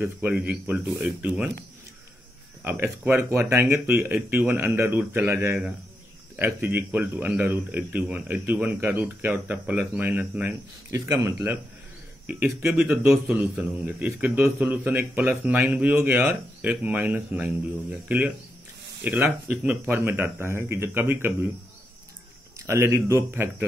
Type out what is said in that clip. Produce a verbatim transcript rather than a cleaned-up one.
Square is equal to eighty one. अब square को हटाएंगे तो ये eighty one under root चला जाएगा। X is equal to under root eighty one. Eighty one का रूट क्या होता है? Plus minus nine. इसका मतलब कि इसके भी तो दो सोल्यूशन होंगे, तो इसके दो सोल्यूशन एक प्लस नाइन भी हो गया और एक माइनस नाइन भी हो गया। क्लियर? एक लास्ट इसमें फॉर्मेट आता है कि जब कभी कभी ऑलरेडी दो फैक्टर।